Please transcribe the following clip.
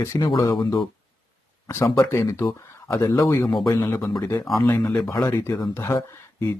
ಕೆಸಿನೋಗಳ ಒಂದು ಸಂಪರ್ಕ ಏನಿತ್ತು ಅದೆಲ್ಲವೂ ಈಗ ಮೊಬೈಲ್ನಲ್ಲೇ ಬಂದ್ಬಿಟ್ಟಿದೆ. ಆನ್ಲೈನ್ನಲ್ಲೇ ಬಹಳ ರೀತಿಯಾದಂತಹ ಈ.